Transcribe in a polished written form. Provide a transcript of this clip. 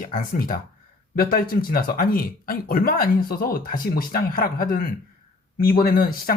않습니다. 몇 달쯤 지나서 아니 얼마 안 있어서 다시 뭐 시장이 하락을 하든 이번에는 시장